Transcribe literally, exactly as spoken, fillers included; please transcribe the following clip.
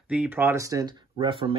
The Protestant Reformation.